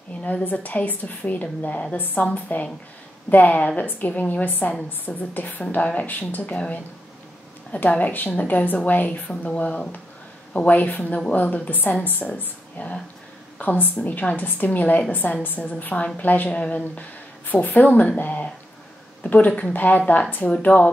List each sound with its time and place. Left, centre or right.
0.2 s a woman's voice: left
7.7 s a woman's voice: left